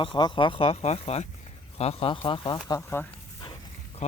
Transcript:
ขอ ขอ ขอ ขอ ขอ ขอ ขอ ขอ ขอ ขอ ขอ